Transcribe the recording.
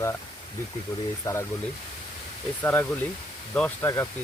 বিক্রি করি এই চারাগুলি। এই চারাগুলি 10 টাকা পিস।